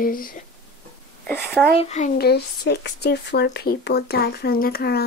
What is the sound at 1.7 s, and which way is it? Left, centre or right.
Speech, centre.